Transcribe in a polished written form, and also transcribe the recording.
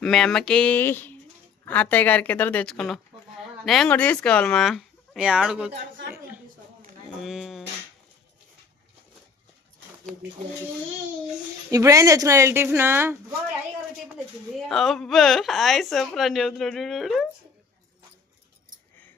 మీ అమ్మకి అత్తయ్య గారికి ఇద్దరు తెచ్చుకున్నాం. నేను కూడా తీసుకోవాలమ్మా. మీ ఆడ కూర్చో. ఇప్పుడు ఏం తెచ్చుకున్నావు టిఫిన్? అబ్బా, హాయ్ సూపర్ అని చెబుతున్నాడు చూడు.